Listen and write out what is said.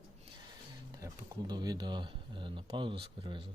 Я покладу відео на паузу, скоріше за.